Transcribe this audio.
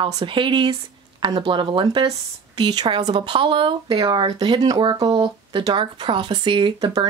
House of Hades, and The Blood of Olympus. The Trials of Apollo, they are The Hidden Oracle, The Dark Prophecy, The